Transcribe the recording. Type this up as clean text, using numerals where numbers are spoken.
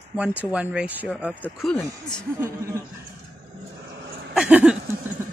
1-to-1 ratio of the coolant.